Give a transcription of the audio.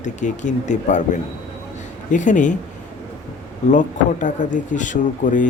থেকে কিনতে পারবেন। এখানে লক্ষ টাকা থেকে শুরু করে।